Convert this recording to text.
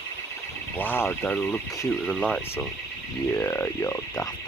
Wow, they look cute with the lights on. Yeah, you're daft.